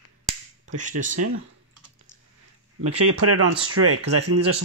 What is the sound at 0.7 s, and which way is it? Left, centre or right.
Speech, right.